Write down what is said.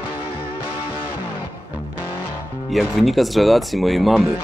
Jak wynika z relacji mojej mamy,